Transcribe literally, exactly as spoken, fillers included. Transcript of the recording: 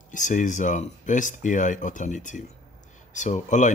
It says um, best A I alternative. So all I